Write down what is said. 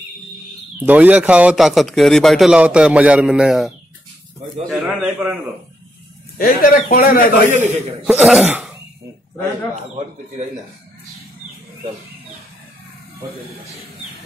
दवाइया खाओ ताकत के, रिवाइटल आवता है बाजार में नया। एक तरह खड़ा रह। घर पे चिराई ना। चल।